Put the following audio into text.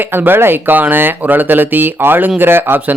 அந்த பெல் ஐக்கான ஒரு அழுத்தழுத்தி ஆளுங்கிற ஆப்ஷன்.